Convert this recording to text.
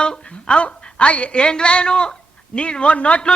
అవు, ఏంది నువ్వు నీ నోట్లు.